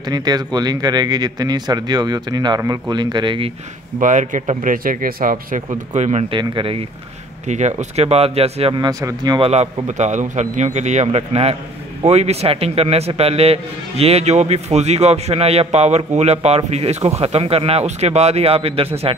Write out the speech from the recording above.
उतनी तेज़ कूलिंग करेगी, जितनी सर्दी होगी उतनी नॉर्मल कूलिंग करेगी, बाहर के टेम्परेचर के हिसाब से ख़ुद को ही मेंटेन करेगी, ठीक है। उसके बाद जैसे अब मैं सर्दियों वाला आपको बता दूं, सर्दियों के लिए हम रखना है, कोई भी सेटिंग करने से पहले ये जो भी फूजी का ऑप्शन है या पावर कूल है, पावर फ्रीज, इसको ख़त्म करना है, उसके बाद ही आप इधर से सेटिंग।